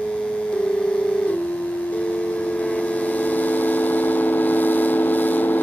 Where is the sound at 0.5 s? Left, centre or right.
Left.